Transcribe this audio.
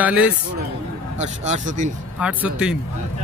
40 803 803।